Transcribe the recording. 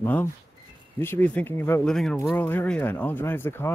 Mom. You should be thinking about living in a rural area and I'll drive the car.